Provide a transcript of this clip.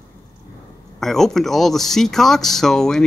I opened all the seacocks, so any